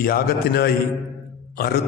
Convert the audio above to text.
യാഗത്തിനായി.